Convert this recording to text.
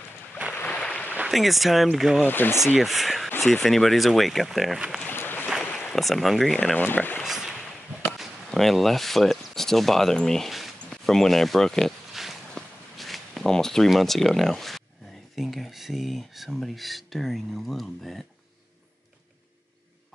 I think it's time to go up and see if anybody's awake up there. Plus I'm hungry and I want breakfast. My left foot still bothering me from when I broke it almost 3 months ago now. I think I see somebody stirring a little bit.